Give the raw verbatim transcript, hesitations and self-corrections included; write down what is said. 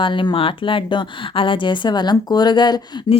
వాళ్ళని మాట్లాడడం అలా చేసేవాళ్ళం. కూరగాయలు.